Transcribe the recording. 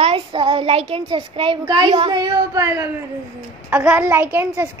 Guys like and subscribe guys नहीं हो पाएगा मेरे से। अगर like and subscribe.